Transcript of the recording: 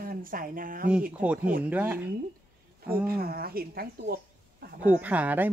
สายน้ำ นี่โขดหินด้วย ภูผาเห็นทั้งตัว ภูผาได้